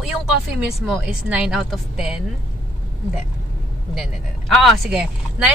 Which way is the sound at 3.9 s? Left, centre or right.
Centre.